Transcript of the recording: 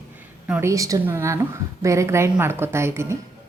ನೋಡಿ, ಇಷ್ಟನ್ನು ನಾನು ಬೇರೆ ಗ್ರೈಂಡ್ ಮಾಡ್ಕೋತಾ ಇದ್ದೀನಿ.